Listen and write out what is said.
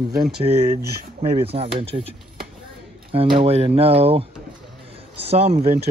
Vintage, maybe it's not vintage. I have no way to know. Some vintage.